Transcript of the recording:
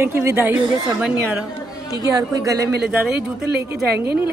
कि विदाई हो जाए, समझ नहीं आ रहा क्योंकि हर कोई गले मिले जा रहा है। ये जूते लेके जाएंगे नहीं।